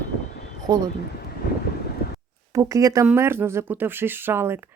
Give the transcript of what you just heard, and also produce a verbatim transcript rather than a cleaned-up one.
Холодно. Поки я там мерзну, закутавшись в шалик,